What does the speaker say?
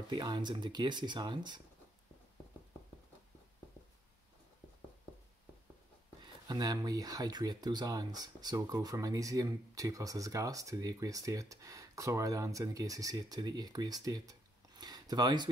The ions into gaseous ions, and then we hydrate those ions. So we'll go from magnesium 2 plus as a gas to the aqueous state, chloride ions in the gaseous state to the aqueous state. The values we